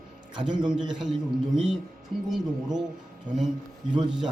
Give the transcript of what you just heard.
가정경제계 살리기 운동이 성공적으로 저는 이루어지지.